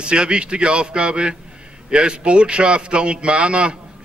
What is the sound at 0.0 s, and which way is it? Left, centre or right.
A man's voice, right.